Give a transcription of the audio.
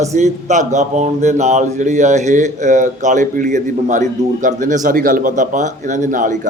سی، دھاگا پاؤن دے نال جیہڑی آ ایہہ کالے پیلیے دی بیماری دور کردے نیں۔ ساری گل بات آپاں ایہناں دے نال ہی۔